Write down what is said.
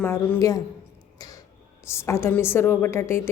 मारून घ्या. आता मी सर्व बटाटे इथे.